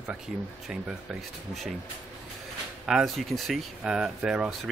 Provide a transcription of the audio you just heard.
Vacuum chamber based machine. As you can see, there are